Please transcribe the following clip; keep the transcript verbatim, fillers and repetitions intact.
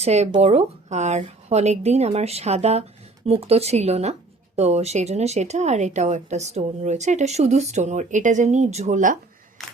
বড়, আর অনেক দিন আমার সাদা মুক্তো ছিল না, তো সেই জন্য সেটা। আর এটাও একটা স্টোন রয়েছে, এটা শুধু স্টোন, ওর এটা যেমনি ঝোলা।